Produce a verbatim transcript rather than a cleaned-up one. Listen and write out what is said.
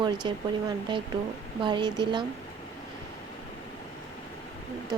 মরিচের পরিমাণটা একটু বাড়িয়ে দিলাম। তো।